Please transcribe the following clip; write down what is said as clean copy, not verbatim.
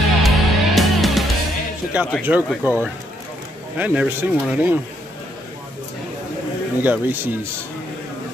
Check out the Joker car. I had never seen one of them. And you got Reese's.